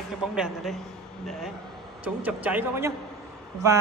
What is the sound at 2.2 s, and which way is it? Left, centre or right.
Speech, centre.